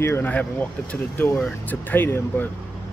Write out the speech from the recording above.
Here, and I haven't walked up to the door to pay them, but.